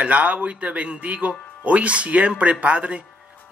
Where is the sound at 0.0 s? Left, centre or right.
Right.